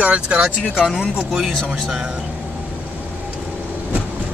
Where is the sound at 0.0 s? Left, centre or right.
Right.